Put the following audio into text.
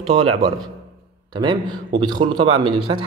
طالع بره، تمام؟ وبيدخله طبعا من الفتحة.